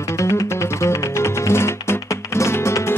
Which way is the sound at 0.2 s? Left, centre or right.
Left.